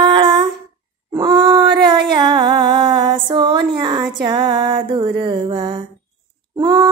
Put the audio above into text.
मोरया सोन्याच्या दुर्वा.